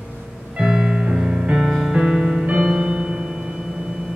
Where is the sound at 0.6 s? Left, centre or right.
Centre.